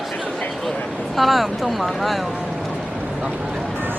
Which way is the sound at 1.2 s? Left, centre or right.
Centre.